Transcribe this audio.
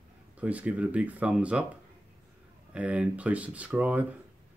Please give it a big thumbs up and please subscribe.